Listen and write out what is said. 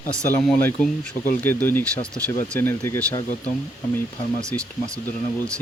আসসালামু আলাইকুম, সকলকে দৈনিক স্বাস্থ্যসেবা চ্যানেল থেকে স্বাগতম। আমি ফার্মাসিস্ট মাসুদ রানা বলছি।